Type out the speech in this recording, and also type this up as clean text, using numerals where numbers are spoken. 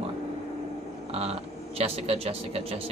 More. Jessica, Jessica, Jessica.